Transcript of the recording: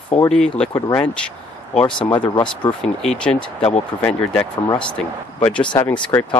40 liquid wrench or some other rustproofing agent that will prevent your deck from rusting. But just having scraped